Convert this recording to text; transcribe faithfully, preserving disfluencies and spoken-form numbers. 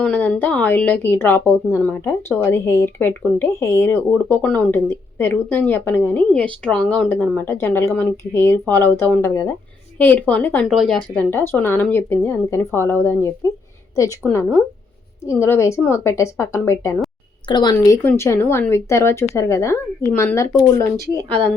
ఉన్నదంతా ఆయిల్లోకి డ్రాప్ అవుతుంది అనమాట. సో అది హెయిర్కి పెట్టుకుంటే హెయిర్ ఊడిపోకుండా ఉంటుంది. పెరుగుతుందని చెప్పను కానీ జస్ట్ స్ట్రాంగ్గా ఉంటుంది అనమాట. జనరల్గా మనకి హెయిర్ ఫాల్ అవుతూ ఉంటుంది కదా, హెయిర్ ఫాల్ని కంట్రోల్ చేస్తుందంట. సో నానమ్మ చెప్పింది, అందుకని ఫాలో అవుదా అని చెప్పి తెచ్చుకున్నాను. ఇందులో వేసి మూత పెట్టేసి పక్కన పెట్టాను. ఇక్కడ వన్ వీక్ ఉంచాను. వన్ వీక్ తర్వాత చూసారు కదా, ఈ మందార పువ్వుల్లోంచి అదంతా.